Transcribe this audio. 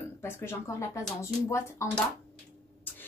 Parce que j'ai encore de la place dans une boîte en bas.